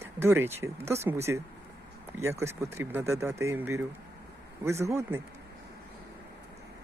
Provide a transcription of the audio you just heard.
До речі, до смузі якось потрібно додати імбирю. Ви згодні?